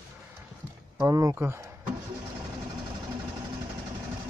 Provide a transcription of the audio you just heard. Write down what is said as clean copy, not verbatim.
А ну-ка.